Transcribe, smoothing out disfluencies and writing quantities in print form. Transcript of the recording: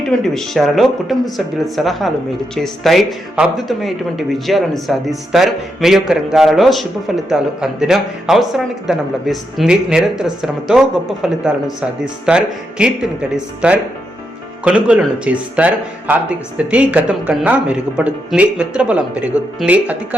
ఇటువంటి విషయాలలో కుటుంబ సభ్యుల సలహాలు మేలు చేస్తాయి. అద్భుతమైనటువంటి విజయాలను సాధిస్తారు. మీ యొక్క రంగాలలో శుభ ఫలితాలు అందిన అవసరానికి ధనం లభిస్తుంది. నిరంతర శ్రమతో గొప్ప ఫలితాలను సాధిస్తారు. కీర్తిని గడిస్తారు. కొనుగోలును చేస్తారు. ఆర్థిక స్థితి గతం కన్నా మెరుగుపడుతుంది. మిత్రబలం పెరుగుతుంది. అధికార